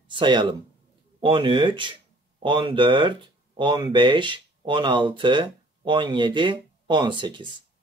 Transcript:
Sayalım. 13, 14, 15, 16, 17, 18.